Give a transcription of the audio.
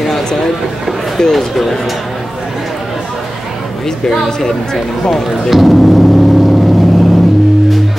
Outside, Phil's girlfriend. He's burying his head inside the corner.